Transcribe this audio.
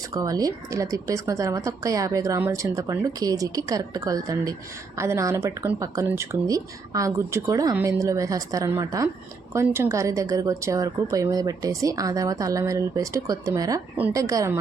చేసుకోవాలి. ఇలా తిప్పేసుకున్న తర్వాత ఒక 50 గ్రాముల చింతపండు కేజీకి కరెక్ట్ కొలతండి. అది నానబెట్టుకుని పక్కన ఉంచుకుంది. ఆ గుజ్జు కూడా అమ్మ ఇందులో వేసేస్తారనమాట. కొంచెం కర్రీ దగ్గరకు వచ్చే వరకు పొయ్యి మీద పెట్టేసి ఆ తర్వాత అల్లం వెల్లుల్లి పేస్ట్, కొత్తిమీర ఉంటే గరం.